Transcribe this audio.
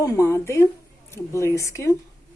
Помади, блиски.